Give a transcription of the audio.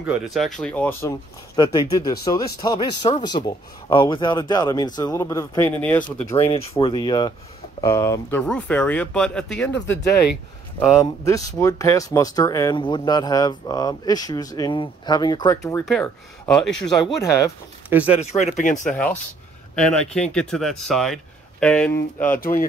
Good. It's actually awesome that they did this. So this tub is serviceable, without a doubt. I mean, it's a little bit of a pain in the ass with the drainage for the roof area, but at the end of the day, this would pass muster and would not have issues in having a corrective repair. Issues I would have is that it's right up against the house and I can't get to that side, and doing a